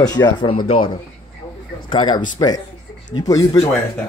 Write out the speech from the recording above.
Cuss you out in front of my daughter. 'Cause I got respect. You put your ass down.